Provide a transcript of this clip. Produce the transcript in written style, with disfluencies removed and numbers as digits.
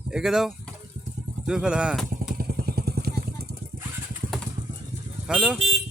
এগে দাও, তুমি ফেলো। হ্যাঁ, হ্যালো।